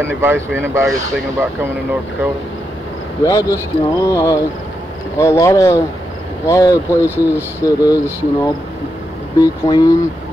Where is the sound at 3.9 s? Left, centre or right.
Centre.